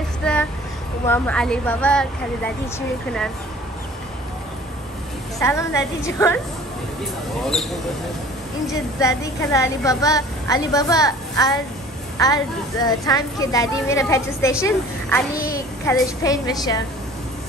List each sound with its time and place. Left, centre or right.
0.2 s child singing: centre
1.0 s a woman's voice: centre
5.4 s a woman's voice: centre
9.0 s a woman's voice: centre
12.8 s a woman's voice: centre
15.3 s a woman's voice: left
15.8 s a woman's voice: centre